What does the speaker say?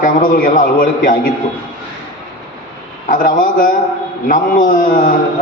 ಕ್ಯಾಮ್ರಾದೊಳಗೆಲ್ಲ ಅಳವಡಿಕೆ ಆಗಿತ್ತು. ಆದ್ರೆ ಅವಾಗ ನಮ್ಮ.